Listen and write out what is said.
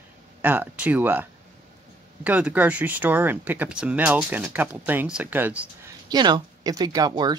to go to the grocery store and pick up some milk and a couple things because, you know, if it got worse.